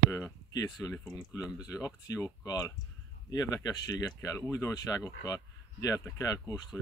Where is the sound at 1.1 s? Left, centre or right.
Left.